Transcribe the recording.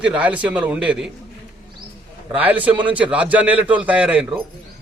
రాయలసీమలో ఉండేది. రాయలసీమ నుంచి రాజ్యాన్ని ఏలేటోళ్ళు తయారైనరు.